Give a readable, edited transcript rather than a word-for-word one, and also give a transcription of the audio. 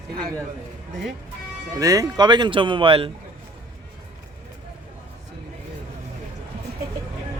কবে কিনছো মোবাইল?